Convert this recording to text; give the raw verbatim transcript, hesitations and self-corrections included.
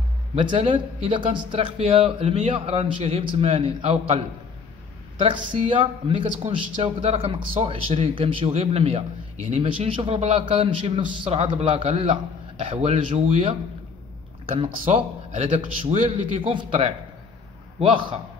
مثلا الا كانت الطريق فيها المية راه نمشي غير ب ثمانين أو قل. طريق السيار ملي كتكون الشتا وكذا راه كنقصوا عشرين، كنمشيو غير بالمية. يعني ماشي نشوف البلاكه نمشي بنفس السرعة د البلاكه، لا، أحوال الجوية كنقصوا على داك التشوير اللي كيكون في الطريق. واخا.